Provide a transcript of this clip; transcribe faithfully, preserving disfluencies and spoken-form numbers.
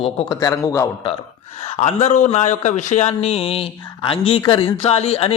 ఒక్కొక్క తెరంగుగా ఉంటారు. అందరూ నా యొక్క విషయాన్ని అంగీకరించాలి అని.